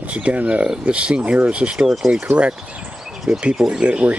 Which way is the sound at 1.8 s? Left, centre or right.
Centre.